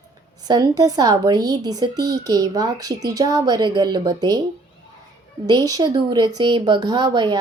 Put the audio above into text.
संथ सावळी दिसती केव्हा क्षितिजावर गलबते. देश दूरचे बघावया.